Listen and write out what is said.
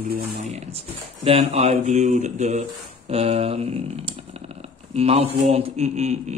Glue on my hands. Then I've glued the mount.